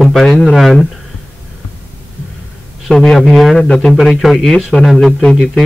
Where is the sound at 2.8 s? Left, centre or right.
Centre.